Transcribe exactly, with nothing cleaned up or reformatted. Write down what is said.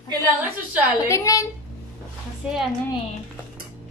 Kailangan sosyal. Patingin! Kasi ano eh.